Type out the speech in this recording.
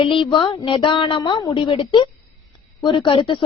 தெளிவா நிதானமா முடிவெடுத்து ஒரு கருத்தை.